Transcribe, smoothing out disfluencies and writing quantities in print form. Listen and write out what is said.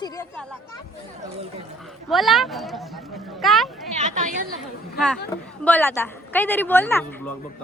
Serious झाला. बोला काय. हा, बोल आता, काहीतरी बोल ना. ब्लॉग बघतो.